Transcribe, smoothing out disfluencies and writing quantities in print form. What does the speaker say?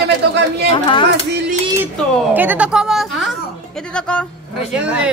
Me toca a mí, es facilito. ¿Qué te tocó vos? ¿Ah? ¿Qué te tocó? Relleno de